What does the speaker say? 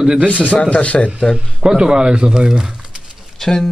Del 67. Quanto vale questo affare?